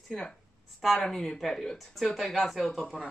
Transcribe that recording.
Istina, stara Mimi period. Ceo taj gas, celo to ponašanje.